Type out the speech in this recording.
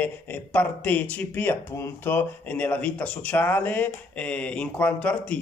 Partecipi appunto nella vita sociale in quanto artisti.